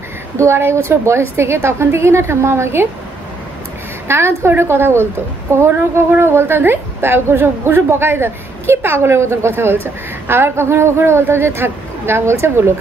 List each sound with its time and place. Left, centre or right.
0.4 s a woman's voice: right
4.1 s a woman's voice: right